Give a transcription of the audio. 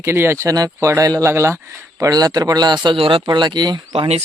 केली, अचानक पडायला लागला. पडला तर पडला, असा जोरात पडला की पाणीच.